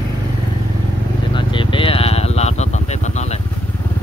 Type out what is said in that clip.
Thì nó chế bé là cho tận tay tận nó lại.